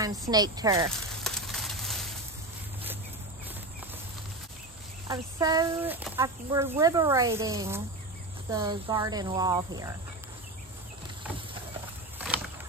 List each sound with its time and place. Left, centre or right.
0.0 s sizzle: centre
5.0 s speech: centre